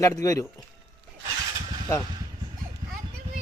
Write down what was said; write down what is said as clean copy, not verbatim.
അടുത്തേക്ക് വരൂ. ആ.